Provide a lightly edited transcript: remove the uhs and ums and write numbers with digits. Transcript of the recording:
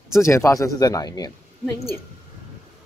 之前发生是在哪一面？那一面。